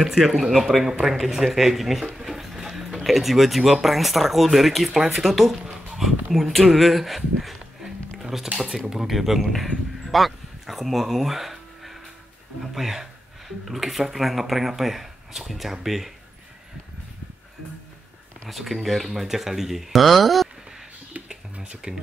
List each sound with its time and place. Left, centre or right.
0.0 s speech: centre
8.2 s a sound: centre
8.9 s speech: centre
18.5 s speech: centre
21.5 s speech: right